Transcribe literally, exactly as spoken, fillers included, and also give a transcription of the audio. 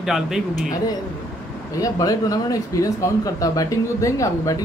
डालते ही गुगली। अरे भैया बड़े टूर्नामेंट में एक्सपीरियंस काउंट करता है, बैटिंग तो देंगे आपको, बैटिंग।